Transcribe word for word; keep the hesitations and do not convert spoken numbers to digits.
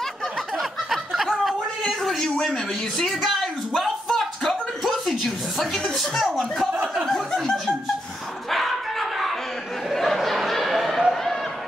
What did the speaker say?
I don't know what it is with you women, but you see a guy who's well fucked, covered in pussy juice. It's like you can smell I'm covered in pussy juice. Talking about it!